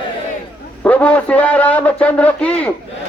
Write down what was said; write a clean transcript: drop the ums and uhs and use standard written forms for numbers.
प्रभु श्री रामचंद्र की.